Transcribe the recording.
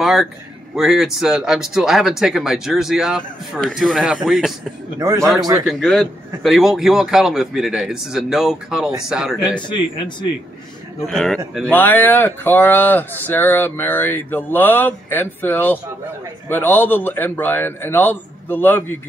Mark, we're here. It's I haven't taken my jersey off for 2.5 weeks. Mark's looking good, but he won't cuddle with me today. This is a no cuddle Saturday. NC. Okay. All right. Maya, Cara, Sarah, Mary, the love, and Phil, but all the and Brian, and all the love you.